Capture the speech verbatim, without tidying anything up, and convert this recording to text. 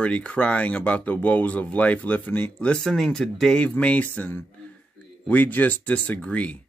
Already crying about the woes of life, listening, listening to Dave Mason. We just disagree.